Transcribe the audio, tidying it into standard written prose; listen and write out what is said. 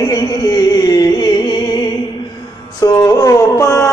സോപാ.